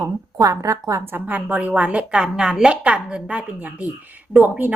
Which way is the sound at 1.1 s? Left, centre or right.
Right.